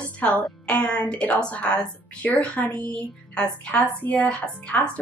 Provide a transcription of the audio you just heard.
Tell. And it also has pure honey, has cassia, has castor.